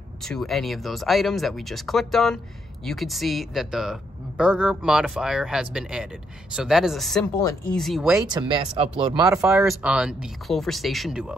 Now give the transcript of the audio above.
To any of those items that we just clicked on, you can see that the burger modifier has been added. So that is a simple and easy way to mass upload modifiers on the Cloverstation Duo.